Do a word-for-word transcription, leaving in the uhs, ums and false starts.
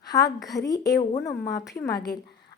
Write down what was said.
हा घरी येऊन माफी मागेल.